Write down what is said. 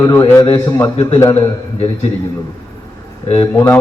ഒരു ഏകദേശം മധ്യത്തിലാണ് ജനിച്ചിരിക്കുന്നത്. മൂന്നാമത്തെ.